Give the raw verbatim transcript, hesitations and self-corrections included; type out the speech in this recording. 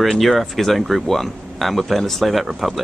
We're in Euro Africa Zone Group one and we're playing the Slovak Republic.